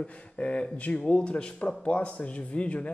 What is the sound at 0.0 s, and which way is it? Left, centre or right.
Speech, left.